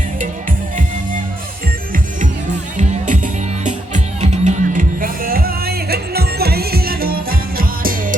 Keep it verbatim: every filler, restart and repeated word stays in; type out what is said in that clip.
คำเอ้ยขันน้องไปละนอทางนาเด